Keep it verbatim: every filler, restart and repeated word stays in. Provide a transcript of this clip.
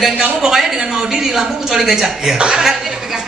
Dan kamu pokoknya dengan Maudy di Lampung kecuali gajah. Iya.